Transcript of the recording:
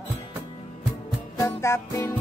Tetapi.